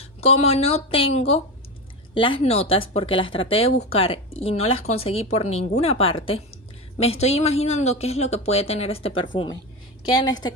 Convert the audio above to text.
Como no tengo las notas, porque las traté de buscar y no las conseguí por ninguna parte, me estoy imaginando qué es lo que puede tener este perfume, que en este